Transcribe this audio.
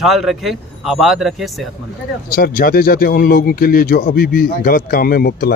रखे, आबाद रखे, सेहतमंद रखे। सर, जाते जाते उन लोगों के लिए जो अभी भी गलत काम में मुब्तला।